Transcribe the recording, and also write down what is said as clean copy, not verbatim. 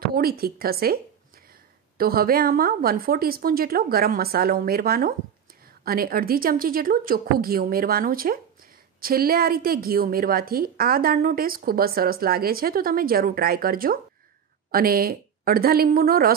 થોડી થીક થશે. તો હવે આમાં 1/4 ટીસ્પૂન જેટલો ગરમ મસાલો ઉમેરવાનો અને અડધી ચમચી જેટલું ચોખ્ખું ઘી ઉમેરવાનું છે. છેલ્લે આ રીતે ઘી ઉમેરવાથી આ દાળનો ટેસ્ટ ખૂબ જ સરસ લાગે છે, તો તમે જરૂર ટ્રાય કરજો. અને અડધા લીંબુનો રસ.